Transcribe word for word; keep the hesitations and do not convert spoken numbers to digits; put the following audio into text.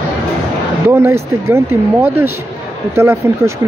Dona Estigante Modas, o telefone que eu escolhi.